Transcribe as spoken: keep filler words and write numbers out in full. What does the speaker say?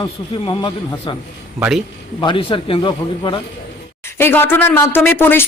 সুফি মোহাম্মদুল হাসান। বাড়ি? বাড়ি স্যার কেন্দ্র ফকিরপাড়া। এই ঘটনার মাধ্যমে পুলিশ।